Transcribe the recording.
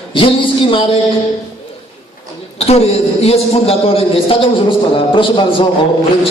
Zieliński Marek, który jest fundatorem, jest Tadeusz Rozpada. Proszę bardzo o wręczenie.